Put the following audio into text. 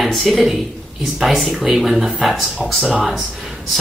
Rancidity is basically when the fats oxidize.